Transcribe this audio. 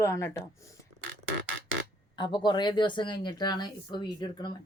ആണ് കേട്ടോ. അപ്പോൾ കുറേ ദിവസം കഴിഞ്ഞിട്ടാണ് ഇപ്പോൾ വീഡിയോ എടുക്കണം.